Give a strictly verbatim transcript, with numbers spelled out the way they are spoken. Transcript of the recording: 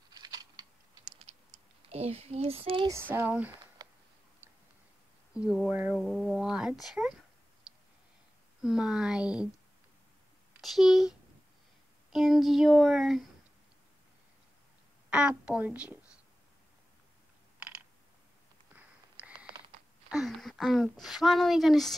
If you say so. Your water, my tea, and your apple juice. I'm finally gonna